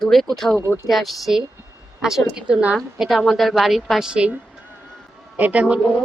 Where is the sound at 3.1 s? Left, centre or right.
Centre.